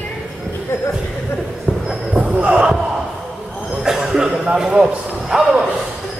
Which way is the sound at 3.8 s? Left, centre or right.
Centre.